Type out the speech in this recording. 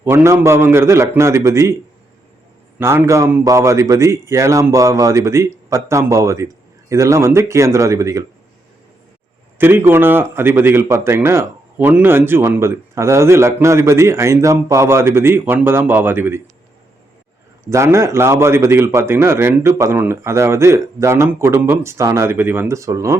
ஒன்றாம் பாவங்கிறது லக்னாதிபதி, நான்காம் பாவாதிபதி, ஏழாம் பாவாதிபதி, 10ஆம் பாவாதிபதி, இதெல்லாம் வந்து கேந்திராதிபதிகள். திரிகோண அதிபதிகள் பார்த்தீங்கன்னா 1, 5, 9, அதாவது லக்னாதிபதி, ஐந்தாம் பாவாதிபதி, ஒன்பதாம் பாவாதிபதி. தன லாபாதிபதிகள் பார்த்தீங்கன்னா 2, 11, அதாவது தனம், குடும்பம், ஸ்தானாதிபதி வந்து சொல்லணும்.